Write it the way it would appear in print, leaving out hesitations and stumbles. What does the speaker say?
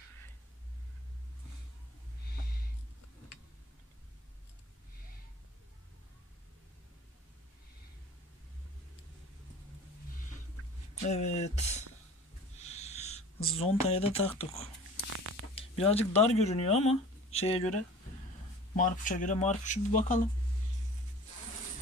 Evet. Zontaya da taktık. Birazcık dar görünüyor ama şeye göre, Marpuç'a göre, Marpuç'u bir bakalım.